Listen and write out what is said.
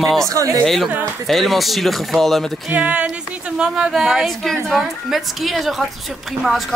Helemaal zielig gevallen met de knie. Ja, en er is niet een mama bij. Maar het is kut, want met ski en zo gaat het op zich prima. Als ik